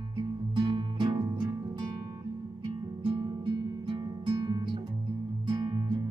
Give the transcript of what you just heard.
(no speech)